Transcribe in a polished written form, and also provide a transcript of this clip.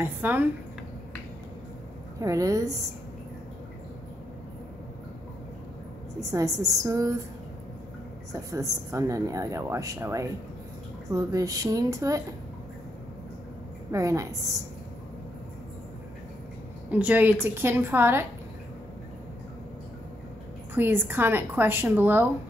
My thumb. Here it is. It's nice and smooth, except for the stuff on the nail I gotta wash that away. A little bit of sheen to it. Very nice. Enjoy your Teckin product. Please comment question below.